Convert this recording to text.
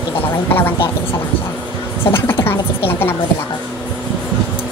Dalawa, yung pala 130, isa lang siya. So dapat 260 lang ito, nabudol ako.